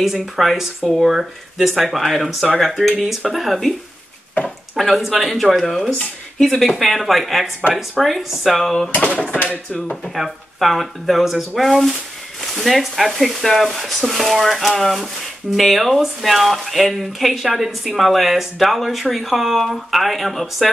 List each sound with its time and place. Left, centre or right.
0.0 s speech: centre
4.7 s speech: centre
5.7 s speech: centre
8.9 s speech: left
10.1 s speech: centre